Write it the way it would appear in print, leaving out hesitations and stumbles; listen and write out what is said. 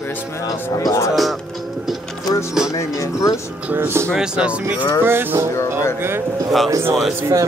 Chris, man. Chris, my name is Chris. Chris, nice to meet you, Chris. All good. Hot boy.